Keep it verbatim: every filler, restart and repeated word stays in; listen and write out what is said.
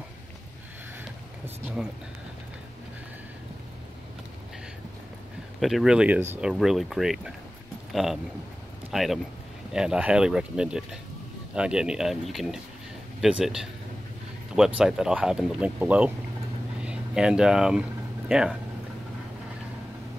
That's not. But it really is a really great um, item, and I highly recommend it. Again, um, you can visit the website that I'll have in the link below. And um, yeah.